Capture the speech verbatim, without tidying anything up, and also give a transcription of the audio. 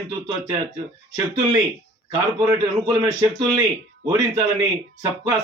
హిందుత్వ చ- శక్తుల్ని, కార్పొరేట్ అనుకూలమైన శక్తుల్ని ఓడించాలని సబ్కా.